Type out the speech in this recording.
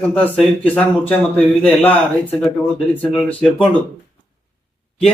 ಸಂಯುಕ್ತ ಕಿಸಾನ್ ಮೋರ್ಚಾ ಮತ್ತು ವಿವಿಧ ಎಲ್ಲಾ ರೈತ ಸಂಘಟನೆಗಳು, ದಲಿತ ಸಂಘಟನೆಗಳು ಸೇರ್ಕೊಂಡು.